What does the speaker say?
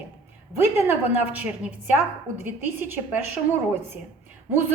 Видана вона в Чернівцях у 2001 році.